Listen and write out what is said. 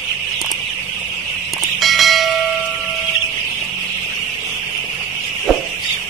(no speech)